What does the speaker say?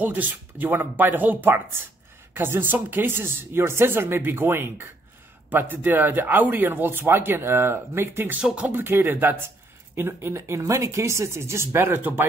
You want to buy the whole part, because in some cases your sensor may be going, but the Audi and Volkswagen make things so complicated that in many cases it's just better to buy.